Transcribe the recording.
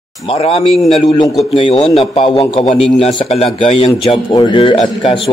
Maraming nalulungkot ngayon na pawang kawaning nasa kalagayang job order at casual.